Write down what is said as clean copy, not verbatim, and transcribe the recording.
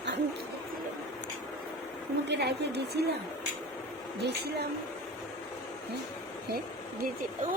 আমি তোমাকে রাইখে গেছিলাম, গেছিলাম, হ্যাঁ হ্যাঁ গেছি।